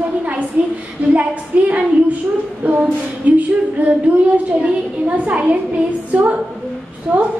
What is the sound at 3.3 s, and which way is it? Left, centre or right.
A woman's voice, right.